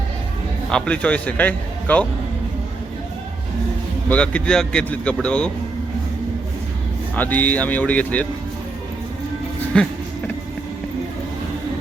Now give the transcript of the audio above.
आपली चॉईस आहे काय का हो? बघा किती घेतलीत कपडे बघू. आधी आम्ही एवढे घेतलेत.